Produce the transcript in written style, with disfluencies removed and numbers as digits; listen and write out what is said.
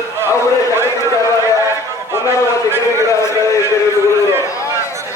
அவங்களுடைய சங்கத்தின் சார்பாக பொன்னாடை தெரிவிக்கிறார் என்பதை தெரிவித்துக் கொள்கிறோம்.